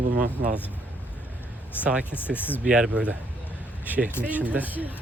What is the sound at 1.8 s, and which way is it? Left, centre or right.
Speech, centre.